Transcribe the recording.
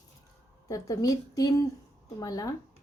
तर मी तीन तुम्हाला.